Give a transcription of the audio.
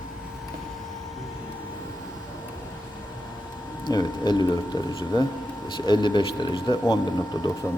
Evet, 54 derecede, 55 derecede 11.90.